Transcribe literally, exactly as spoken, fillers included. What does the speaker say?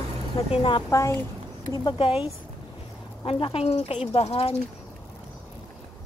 Na tinapay. Di ba guys? Ang laking kaibahan.